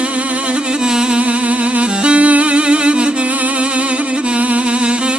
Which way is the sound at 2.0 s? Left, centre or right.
Right.